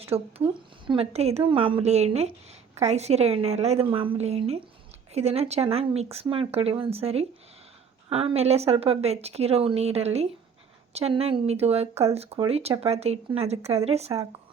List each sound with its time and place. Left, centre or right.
0.1 s a woman's voice: right